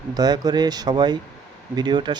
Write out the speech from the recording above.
দয়া করে সবাই ভিডিওটা।